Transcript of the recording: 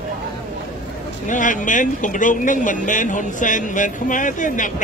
ហ្នឹងហើយ មិនមែនគម្រោងហ្នឹងមិនមែនហ៊ុនសែន មិនមែនខ្មែរទេអ្នក។